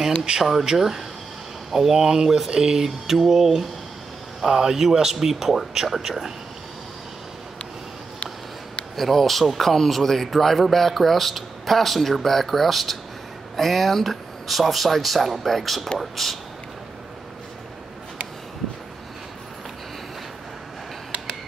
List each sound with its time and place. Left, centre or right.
0.2 s a sound: centre
0.7 s speech: centre
2.0 s speech: right
2.2 s speech: centre
2.5 s speech: right
8.9 s a man's voice: centre